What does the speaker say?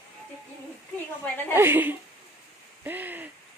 จะกินพี่เข้าไปแล้วเนี่ย